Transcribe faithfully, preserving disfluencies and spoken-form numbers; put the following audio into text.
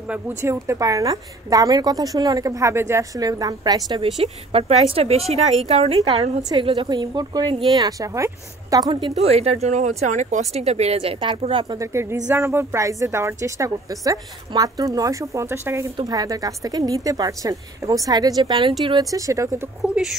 বুঝে উঠতে পারে না। দামের কথা শুনলে অনেকে ভাবে যে আসলে দাম প্রাইসটা বেশি, বাট প্রাইসটা বেশি না এই কারণেই, কারণ হচ্ছে এগুলো যখন ইম্পোর্ট করে নিয়ে আসা হয় তখন কিন্তু এটার জন্য হচ্ছে অনেক কস্টিংটা বেড়ে যায়। তারপরে আপনাদেরকে রিজনেবল প্রাইসে দেওয়ার চেষ্টা করতেছে। মাত্র নয়শো পঞ্চাশ টাকায় কিন্তু ভাইয়াদের কাছ থেকে নিতে পারছেন। এবং সাইডের যে প্যানেলটি রয়েছে সেটাও কিন্তু খুবই।